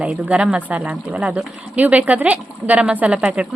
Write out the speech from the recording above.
ಇದು ಗರಂ ಮಸಾಲ ಅಂತೀವಲ್ಲ ಅದು. ನೀವು ಬೇಕಾದರೆ ಗರಂ ಮಸಾಲ ಪ್ಯಾಕೆಟ್ನ.